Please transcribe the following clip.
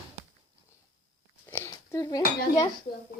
Dur bir. Gel.